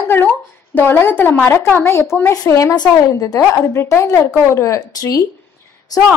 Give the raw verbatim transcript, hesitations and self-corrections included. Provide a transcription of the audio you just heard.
இந்த உலகத்தில் மறக்காம எப்பவுமே ஃபேமஸாக இருந்தது. அது பிரிட்டனில் இருக்க ஒரு ட்ரீ. ஸோ.